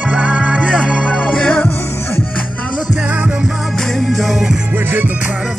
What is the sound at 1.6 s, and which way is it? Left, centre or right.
Music, left.